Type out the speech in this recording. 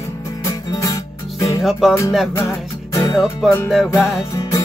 Stay up on that rise, stay up on that rise.